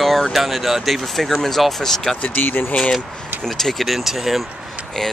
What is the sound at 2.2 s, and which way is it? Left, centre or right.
Speech, left.